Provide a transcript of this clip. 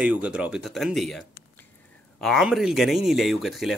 يوجد رابطة أندية. عمرو الجنايني لا يوجد خلاف.